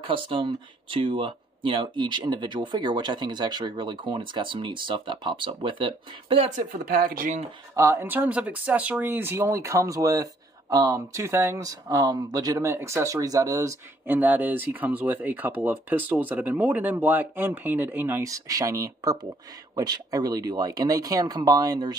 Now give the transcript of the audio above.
Custom to, you know, each individual figure, which I think is actually really cool, and it's got some neat stuff that pops up with it. But that's it for the packaging. In terms of accessories, he only comes with two things, legitimate accessories that is, and that is he comes with a couple of pistols that have been molded in black and painted a nice shiny purple, which I really do like. And they can combine. There's